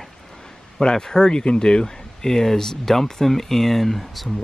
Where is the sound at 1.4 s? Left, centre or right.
Left.